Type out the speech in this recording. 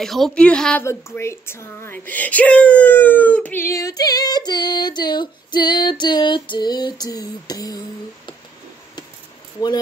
I hope you have a great time. What.